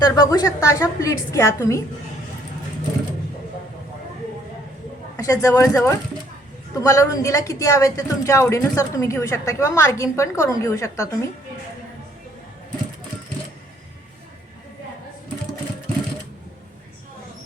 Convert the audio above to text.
तर बघू शकता अशा प्लीट्स घ्या तुम्ही, अशा जवळजवळ. तुम्हाला रुंदीला किती हवे ते तुमच्या आवडीनुसार तुम्ही घेऊ शकता किंवा मार्किंग पण करून घेऊ शकता तुम्ही.